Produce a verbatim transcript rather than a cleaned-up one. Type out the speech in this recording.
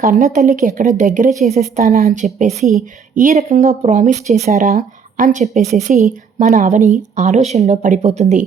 కన్న తల్లికి ఎక్కడ దగ్గర చేసేస్తానా అని చెప్పేసి ఈ రకంగా ప్రామిస్ చేశారా అని చెప్పేసేసి మన అవని ఆలోచనలో పడిపోతుంది.